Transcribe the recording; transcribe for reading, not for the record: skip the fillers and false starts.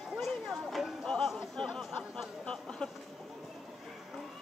ゴリラも。